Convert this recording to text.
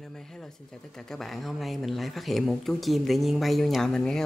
Hello, xin chào tất cả các bạn. Hôm nay mình lại phát hiện một chú chim tự nhiên bay vô nhà mình nha.